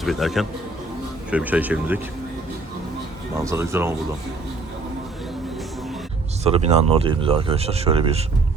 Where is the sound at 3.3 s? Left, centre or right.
Centre.